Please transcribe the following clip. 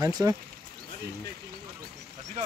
Meinst du?